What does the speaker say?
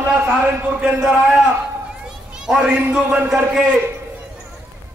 सहारनपुर के अंदर आया और हिंदू बन करके।